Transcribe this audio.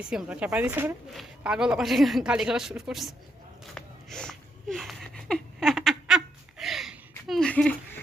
আমরা খেপাই দিছি করে পাগল আবার গালি গালা শুরু করছে।